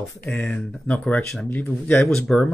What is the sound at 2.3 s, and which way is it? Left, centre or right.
Speech, centre.